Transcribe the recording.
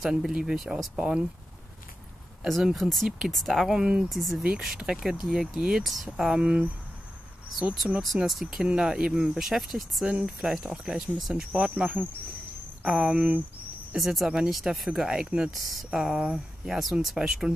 Dann beliebig ausbauen. Also im Prinzip geht es darum, diese Wegstrecke, die hier geht, so zu nutzen, dass die Kinder eben beschäftigt sind, vielleicht auch gleich ein bisschen Sport machen. Ist jetzt aber nicht dafür geeignet, ja, so einen 2 Stunden.